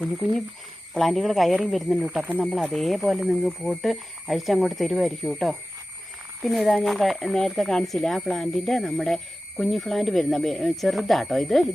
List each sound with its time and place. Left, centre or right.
0.9 s speech: centre